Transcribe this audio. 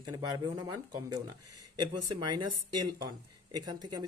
এখানে বাড়বেও না মান, কমবেও না। এরপর হচ্ছে -L1, এখান থেকে আমি।